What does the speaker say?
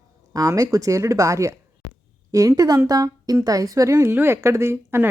ఆమె కుచేలుడి భార్య. ఏంటిదంతా, ఇంత ఐశ్వర్యం ఇల్లు ఎక్కడిది అని.